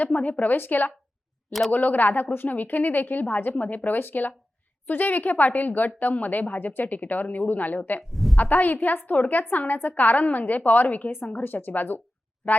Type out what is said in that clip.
भाजपमध्ये प्रवेश केला. लगोलग राधाकृष्ण विखेंनी देखील भाजपमध्ये प्रवेश केला. सुजय विखे पाटील गट मध्ये भाजपच्या तिकिटावर निवडून आले होते. आता हा इतिहास थोडक्यात सांगण्याचं कारण म्हणजे पवार विखे संघर्षाची बाजू.